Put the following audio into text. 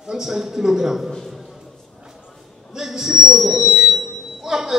25 kilogrammes. Léegi supposons ku am ay.